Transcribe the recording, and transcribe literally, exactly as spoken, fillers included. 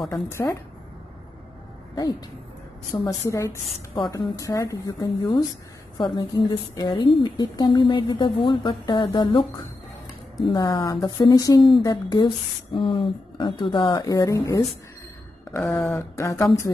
Cotton thread, right? So mercerized cotton thread you can use for making this earring. It can be made with the wool, but uh, the look, uh, the finishing that gives um, uh, to the earring is uh, comes with.